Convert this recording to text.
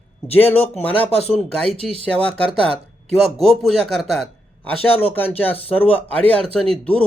जे लोक मनापासून गायीची सेवा करतात किंवा गोपूजा करतात, अशा लोकांच्या सर्व अडीअडचणी दूर.